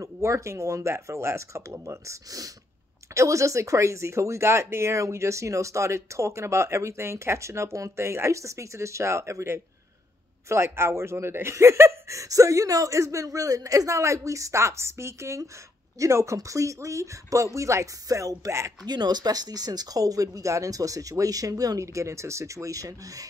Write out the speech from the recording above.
Working on that for the last couple of months. It was just crazy because we got there and we just, you know, started talking about everything, catching up on things. I used to speak to this child every day for like hours on a day. So, you know, it's been really, it's not like we stopped speaking, you know, completely, but we like fell back, you know, especially since COVID, we got into a situation. We don't need to get into a situation.